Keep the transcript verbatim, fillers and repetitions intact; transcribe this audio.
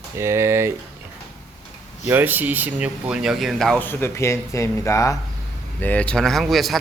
예, 열 시 이십육 분 여기는 라오스도 비엔티엔입니다. 네, 저는 한국의 사